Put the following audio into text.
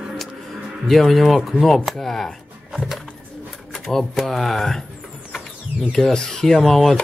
Где у него кнопка? Опа! Микросхема вот.